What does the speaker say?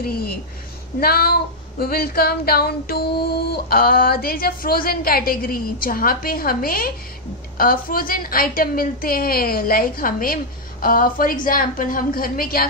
Now we will come down to there is a frozen category, जहाँ पे हमें frozen item मिलते हैं। लाइक हमें फॉर एग्जांपल हम घर में क्या